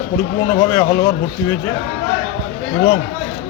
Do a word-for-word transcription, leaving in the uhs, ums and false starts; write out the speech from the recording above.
পরিপূর্ণভাবে হলঘর ভর্তি হয়েছে এবং।